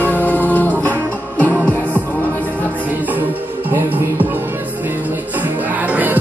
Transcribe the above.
You got so much potential. Every moment spent with you, I.